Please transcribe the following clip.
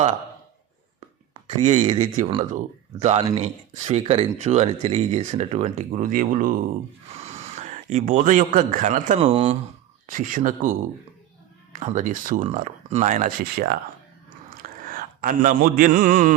క్రియ ఏదైతే ఉన్నదో దానిని స్వీకరించు అని తెలియజేసినటువంటి గురుదేవులు ఈ బోధ యొక్క ఘనతను శిష్యునకు అందజేస్తూ ఉన్నారు. నాయన శిష్య, అన్నము.